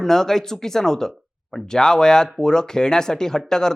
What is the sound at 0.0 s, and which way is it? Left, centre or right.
Speech, centre.